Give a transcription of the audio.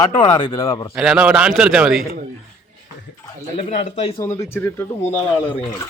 പാട്ട് പാടാൻ അറിയത്തില്ല, അതാ പ്രശ്നം. അല്ല, എന്നാ ഡാൻസ് കളിച്ചാൽ മതി. അല്ല, പിന്നെ അടുത്ത ഐസ് വന്നിട്ട് ഇച്ചിരി ഇട്ടിട്ട് മൂന്നാം ആൾ ഇറങ്ങി.